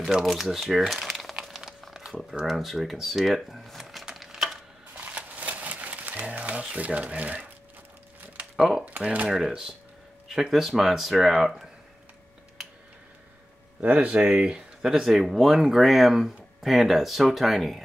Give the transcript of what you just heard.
Doubles this year. Flip it around so we can see it. And what else we got in here? Oh, and there it is. Check this monster out. That is a 1 gram panda. It's so tiny.